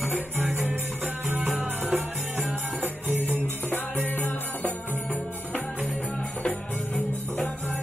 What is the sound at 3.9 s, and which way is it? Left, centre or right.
Music, left.